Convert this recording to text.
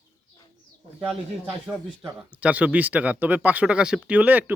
এটা লিখি 420 টাকা। 420 টাকা। তবে 500 টাকা সেফটি হলে একটু।